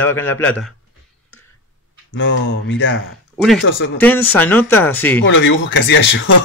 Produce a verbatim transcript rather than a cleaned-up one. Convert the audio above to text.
Vaca en la Plata. No, mirá. Una extensa nota, sí. Como los dibujos que hacía yo.